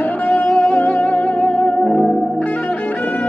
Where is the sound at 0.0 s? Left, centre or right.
Left.